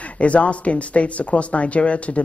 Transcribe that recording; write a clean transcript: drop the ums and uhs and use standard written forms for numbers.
Is asking states across Nigeria to